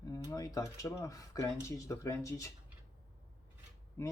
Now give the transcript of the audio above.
No i tak, trzeba wkręcić, dokręcić.